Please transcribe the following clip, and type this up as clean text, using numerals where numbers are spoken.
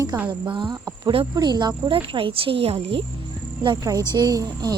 కాదబ్బా, అప్పుడప్పుడు ఇలా కూడా ట్రై చేయాలి. ఇలా ట్రై.